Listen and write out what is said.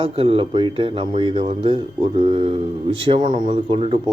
விழாக்களில் போயிட்டு நம்ம இதை வந்து ஒரு விஷயமா நம்ம வந்து கொண்டுட்டு போக.